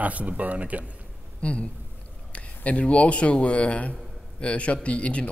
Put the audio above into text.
After the burn again. And it will also shut the engine.